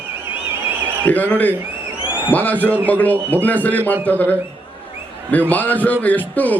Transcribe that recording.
ಈಗ ನೋಡಿ, ಮಾಲಾಶ್ರೀ ಅವ್ರ ಮಗಳು ಮೊದಲನೇ ಸಲ ಮಾಡ್ತಾ ಇದಾರೆ. ನೀವು ಮಾಲಾಶ್ರೀ ಅವ್ರನ್ನ ಎಷ್ಟು